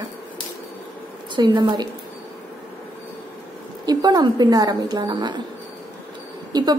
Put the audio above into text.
So இந்த மாதிரி இப்போ நம்ம பின்ன ஆரம்பிக்கலாம். நம்ம இப்போ.